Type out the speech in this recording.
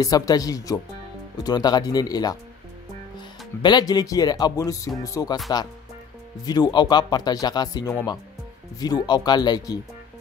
Sabotage jɔ, o dɔrɔn ta ka di ne ni e la. Bɛɛ lajɛlen k'i yɛrɛ abonné sur Musow ka Star. Vidéo, aw k'a partager, a k'a se ɲɔgɔn ma. Vidéo, aw k'a like.